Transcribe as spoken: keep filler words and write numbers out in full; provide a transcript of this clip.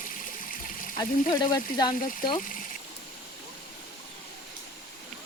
अजून थोडं वरती जाऊन बघतो.